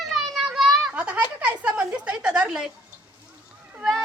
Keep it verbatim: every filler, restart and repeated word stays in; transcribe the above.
आता हाय का काय सामान दिसतं इथं धरलंय.